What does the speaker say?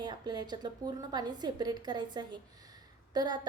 आपल्याला याच्यातलं पूर्ण पाणी सेपरेट करायचं आहे. तर आता.